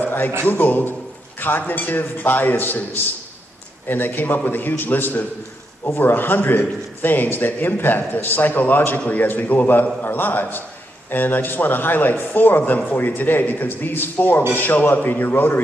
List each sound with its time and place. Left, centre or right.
0.0 s a sound: left
0.4 s a man's voice: left
3.9 s a man's voice: left